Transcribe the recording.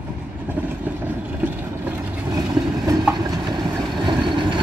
(no speech)